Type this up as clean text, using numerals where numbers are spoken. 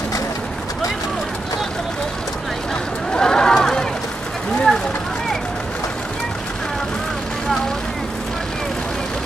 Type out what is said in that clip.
저희 보러 오신 거죠? 저거 먹으러 오신 거 아니죠?